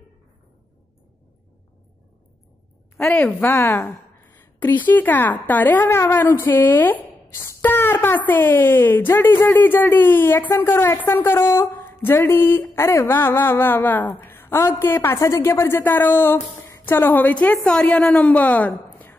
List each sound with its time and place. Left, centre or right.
3.1 s a woman's voice: centre
7.6 s a sound: left
8.3 s a woman's voice: left
15.8 s a woman's voice: left